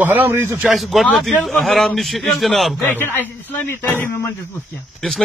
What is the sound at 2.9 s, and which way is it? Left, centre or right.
A man's voice, left.